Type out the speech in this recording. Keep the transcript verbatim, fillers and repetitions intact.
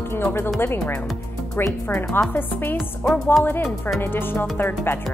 Looking over the living room, great for an office space or wall it in for an additional third bedroom.